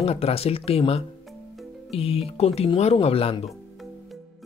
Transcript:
Atrás el tema y continuaron hablando.